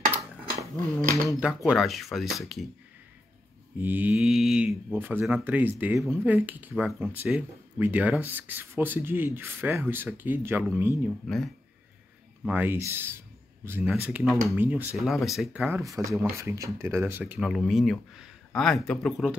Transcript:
Não dá coragem de fazer isso aqui. E vou fazer na 3D, vamos ver o que que vai acontecer. O ideal era que fosse de ferro isso aqui, de alumínio, né? Mas usinar isso aqui no alumínio, sei lá, vai sair caro fazer uma frente inteira dessa aqui no alumínio. Ah, então procura outra.